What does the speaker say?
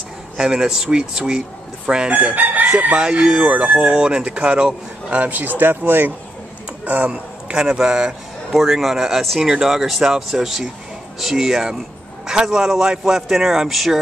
Having a sweet, sweet friend to sit by you or to hold and to cuddle. She's definitely kind of bordering on a senior dog herself, so she has a lot of life left in her, I'm sure.